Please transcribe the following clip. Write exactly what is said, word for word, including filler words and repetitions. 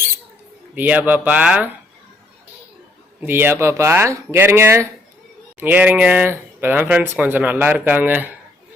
தியா பாப்பா, தியா பாப்பா, இங்கே இருங்க, இங்கே இருங்க. இப்போ தான் ஃப்ரெண்ட்ஸ் கொஞ்சம் நல்லா இருக்காங்க.